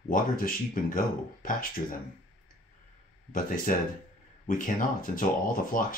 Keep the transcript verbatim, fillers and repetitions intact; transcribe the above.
Water the sheep and go, pasture them." But they said, "We cannot until all the flocks